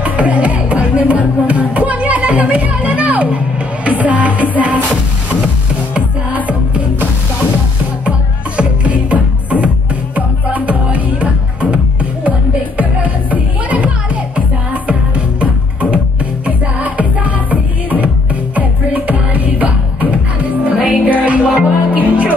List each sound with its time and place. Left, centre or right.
0.0 s music: right
5.9 s music: right
8.5 s music: right
16.4 s music: right